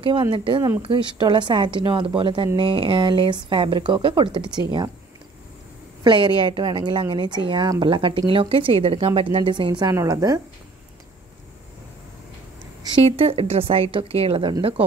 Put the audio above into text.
ഒക്കെ വന്നിട്ട് നമുക്ക് ഇഷ്ടമുള്ള സാറ്റിനോ അതുപോലെ തന്നെ ലേസ് ഫാബ്രിക്കോ ഒക്കെ കൊടുത്തിട്ട് ചെയ്യാം. ഫ്ലെയറി ആയിട്ട് വേണമെങ്കിൽ അങ്ങനെ ചെയ്യാം. അംബ്രല കട്ടിങ്ങിലൊക്കെ ചെയ്തെടുക്കാൻ പറ്റുന്ന ഡിസൈൻസാണുള്ളത്. ഷീത്ത് ഡ്രസ്സായിട്ടൊക്കെ ഉള്ളതുണ്ട്.